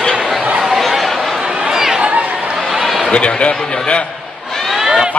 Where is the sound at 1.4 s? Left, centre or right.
Right.